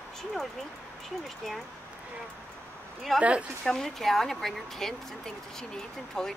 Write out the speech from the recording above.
She knows me. She understands. Yeah. You know, I'm going to keep coming to town and bring her tents and things that she needs and totally.